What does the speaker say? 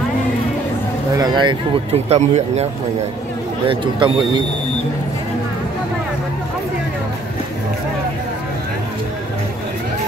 Đây là ngay khu vực trung tâm huyện nhá mọi người. Đây là trung tâm hội nghị.